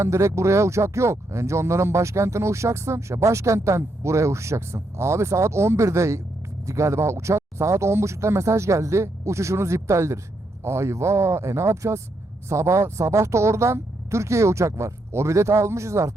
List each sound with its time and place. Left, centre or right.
0.0 s speech: right